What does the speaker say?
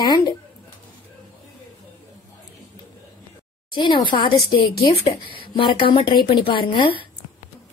சரி, நம்ம ஃபாதர்ஸ் டே கிஃப்ட் மறக்காம ட்ரை பண்ணி பாருங்க.